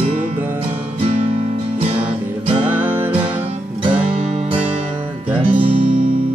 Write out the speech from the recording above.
Oktober. Jeg vil være venn med deg.